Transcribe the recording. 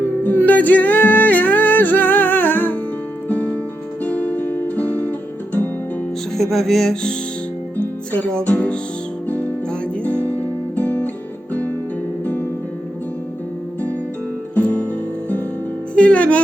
nadzieję, że chyba wiesz, co robisz, panie. Ile